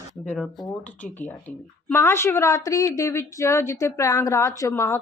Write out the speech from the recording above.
Bureau report, GKR TV. Mahashivratri دے وچ جتھے پریاگ راج چ مہا